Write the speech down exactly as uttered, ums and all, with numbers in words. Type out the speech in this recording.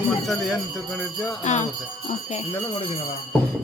ಮನಸ್ಸಲ್ಲಿ ಏನು ತಿಳ್ಕೊಂಡಿರ್ತೀಯೋ ಅದಾಗುತ್ತೆ. ಓಕೆ. ಇಲ್ಲೆಲ್ಲ ನೋಡಿದ್ದೀನಲ್ಲ.